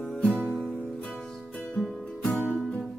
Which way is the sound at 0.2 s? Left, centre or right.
Centre.